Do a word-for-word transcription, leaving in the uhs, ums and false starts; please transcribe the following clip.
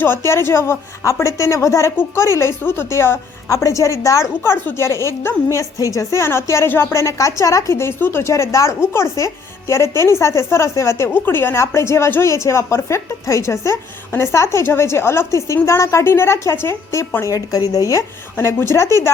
જો અત્યારે જો આપણે તેને વધારે કૂક કરી લઈશું તો તે આપણે જ્યારે દાળ ઉકાળશું ત્યારે એકદમ મેશ થઈ જશે, અને અત્યારે જો આપણે એને કાચા રાખી દઈશું તો જ્યારે દાળ ઉકળશે ત્યારે તેની સાથે સરસ એવા તે ઉકળી અને આપણે જેવા જોઈએ છે એવા પરફેક્ટ થઈ જશે. અને સાથે જ હવે જે અલગથી સિંગદાણા કાઢીને રાખ્યા છે તે પણ એડ કરી દઈએ. અને ગુજરાતી દાળ.